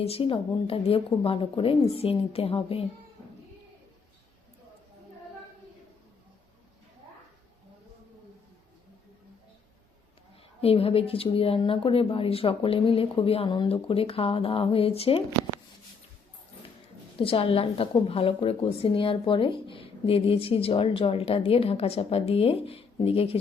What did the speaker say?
লবণটা দিয়ে খুব ভালো করে মিশিয়ে নিতে হবে। এইভাবে খিচুড়ি রান্না করে বাড়ির সকলে মিলে খুবই আনন্দ করে খাওয়া দাওয়া হয়েছে। তো চাল ডালটা খুব ভালো করে কষিয়ে নেওয়ার পরে দিয়ে দিয়েছি জল। জলটা দিয়ে ঢাকা চাপা দিয়ে এদিকে।